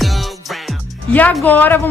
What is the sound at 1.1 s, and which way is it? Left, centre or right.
Speech, centre.